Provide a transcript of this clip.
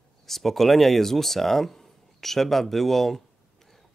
Z pokolenia Jezusa trzeba było